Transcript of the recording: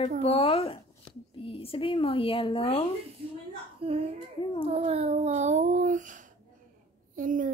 Purple. Sabihin mo, yellow. Yellow. And